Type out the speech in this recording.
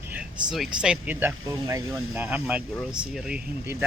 So excited ako ngayon na mag-grocery. Hindi.